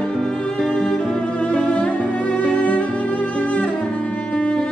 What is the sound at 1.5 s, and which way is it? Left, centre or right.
Music, left.